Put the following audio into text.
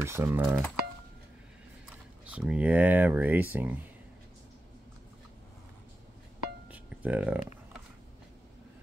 Some yeah racing. Check that out.